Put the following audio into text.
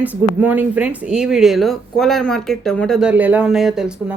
Friends, good morning friends. ఈ వీడియోలో Kolar market tomato ధరలు ఎలా ఉన్నాయో తెలుసుకుందాం.